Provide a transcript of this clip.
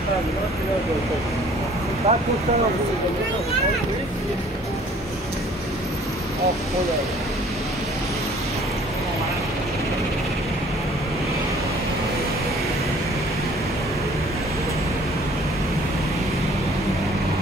بعد پشت. آه خدا.